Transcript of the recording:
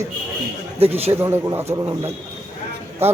দেখি সে ধরনের কোনো আচরণ নাই। তার।